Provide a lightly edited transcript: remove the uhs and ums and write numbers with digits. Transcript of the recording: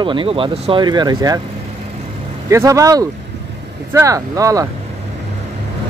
भनेको भए त 100 रुपियाँ रहेछ यार। के छ बाउ? ठिक छ? ल ल।